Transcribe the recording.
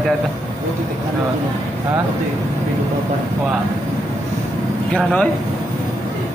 Ha? Wa. Kira noy?